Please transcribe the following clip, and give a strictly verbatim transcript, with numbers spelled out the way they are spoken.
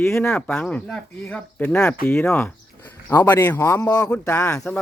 คือหน้าปัง หน้าปีครับ เป็นหน้าปีเนาะเอาบัดนี้หอมบ่คุณตาสำหรับ